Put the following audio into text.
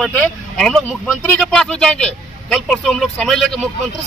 बैठे और हम लोग मुख्यमंत्री के पास में जाएंगे। कल परसों हम लोग समय लेकर मुख्यमंत्री।